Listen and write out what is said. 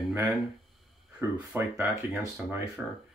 And men who fight back against a knifer.